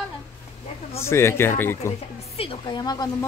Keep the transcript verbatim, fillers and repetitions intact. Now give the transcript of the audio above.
Sí, es que es rico. Sí, lo que llama cuando no.